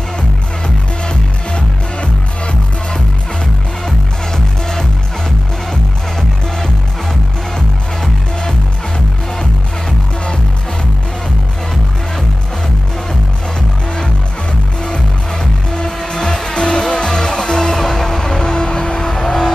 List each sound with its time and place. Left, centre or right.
1.0 s music: left
15.7 s music: left